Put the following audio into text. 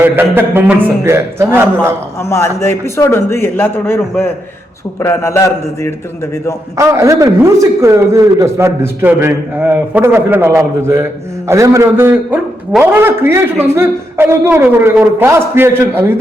டக் டக் moments அப்படியே செம்மையா இருந்தது. ஆமா, அந்த எபிசோட் வந்து எல்லாத்தோடய ரொம்ப சூப்பரா நல்லா இருந்தது, எடுத்திருந்த விதம். அதே மாதிரி மியூசிக் வந்து it was not disturbing. ஃபோட்டோகிராஃபிலாம் நல்லா இருந்தது. அதே மாதிரி வந்து ஒரு ஓவராலாக கிரியேஷன் வந்து அது வந்து ஒரு கிளாஸ் கிரியேஷன். அது.